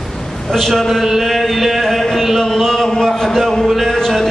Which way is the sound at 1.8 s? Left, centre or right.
Centre.